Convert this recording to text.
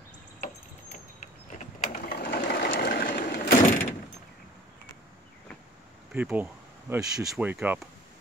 People, let's just wake up.